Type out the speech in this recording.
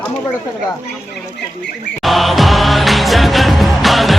అమ్మఒడి వస్తుంది కదా?